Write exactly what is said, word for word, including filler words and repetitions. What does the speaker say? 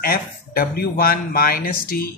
F W one minus T.